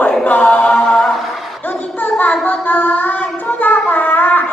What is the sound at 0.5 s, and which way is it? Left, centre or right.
A capella, left.